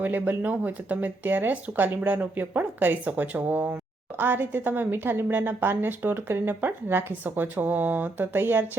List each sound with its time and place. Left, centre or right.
0.0 s a woman's voice: right